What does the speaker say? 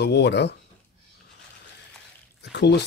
The water. The coolest